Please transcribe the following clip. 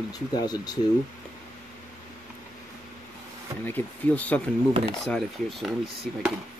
In 2002. And I can feel something moving inside of here, so let me see if I can.